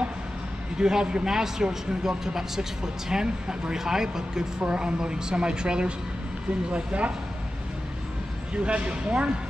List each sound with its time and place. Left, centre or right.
0.7 s a man's voice: centre
8.6 s a woman's voice: right